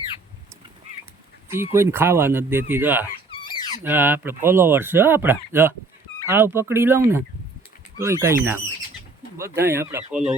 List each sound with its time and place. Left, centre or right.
1.5 s speech: centre
3.4 s a sound: centre
3.8 s speech: centre